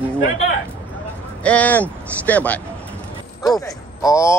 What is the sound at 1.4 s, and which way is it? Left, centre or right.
Speech, centre.